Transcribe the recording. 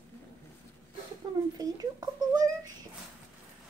Did you come and feed you, Cocoas?